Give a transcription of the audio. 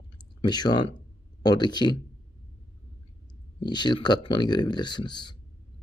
Ve şu an oradaki yeşil katmanı görebilirsiniz.